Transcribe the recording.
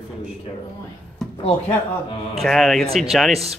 Oh, cat. God, I can see Johnny.